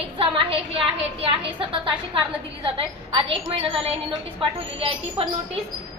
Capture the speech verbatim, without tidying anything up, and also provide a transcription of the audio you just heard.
Exam आहे, हे आहे, ते आहे, सतत अशी कारणं दिली जात आहेत. आज एक महिना झाला यांनी नोटीस पाठवलेली आहे. ती पण नोटीस.